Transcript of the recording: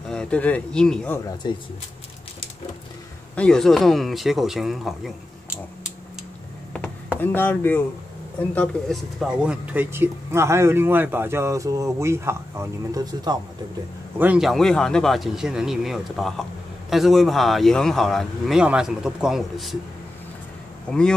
对对，1.2米了这支。那有时候这种斜口钳很好用哦。NWS 这把我很推荐。那还有另外一把叫做威哈哦，你们都知道嘛，对不对？我跟你讲，威哈那把剪线能力没有这把好，但是威哈也很好啦。你们要买什么都不关我的事。我们用。